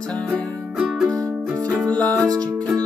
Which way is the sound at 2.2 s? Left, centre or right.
Right.